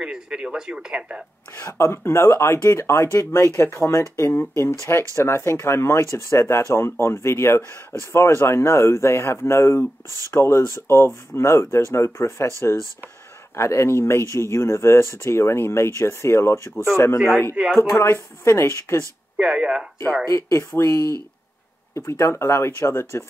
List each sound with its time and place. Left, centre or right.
0.0 s speech: centre
1.5 s speech: left
13.6 s speech: left
19.3 s speech: centre
20.2 s speech: left